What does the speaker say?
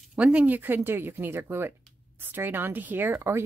One thing you could do, you can either glue it straight onto here, or